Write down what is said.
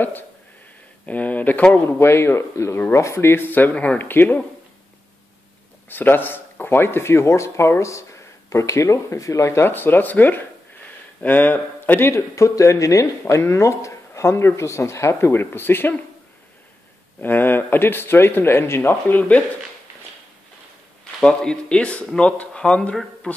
That. The car would weigh roughly 700 kilo, so that's quite a few horsepowers per kilo, if you like that, so that's good. I did put the engine in. I'm not 100% happy with the position. I did straighten the engine up a little bit, but it is not 100%